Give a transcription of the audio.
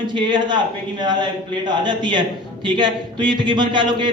6,000 रुपये की मेरा एक प्लेट आ जाती है, ठीक है। तो ये तकरीबन कह लो कि।